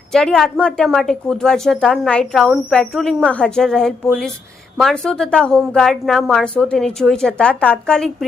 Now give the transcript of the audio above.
ચડી આત્મહત્યા માટે કૂદવા જતા નાઇટ રાઉન્ડ પેટ્રોલિંગમાં હાજર રહેલ પોલીસ માણસો તથા હોમગાર્ડના માણસો તેને જોઈ જતા તાત્કાલિક.